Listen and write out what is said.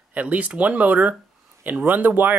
At least one motor and run the wire.